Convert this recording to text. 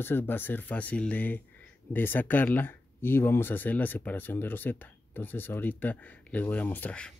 Entonces va a ser fácil de sacarla y vamos a hacer la separación de roseta. Entonces ahorita les voy a mostrar.